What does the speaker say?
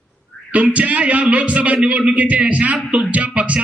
तुमच्या या लोकसभा निवडणुकीच्या यशात तुमच्या पक्षा.